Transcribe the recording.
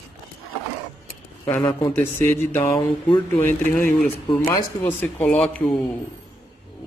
Para não acontecer de dar um curto entre ranhuras. Por mais que você coloque o